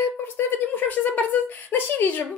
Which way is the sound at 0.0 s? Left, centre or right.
Left.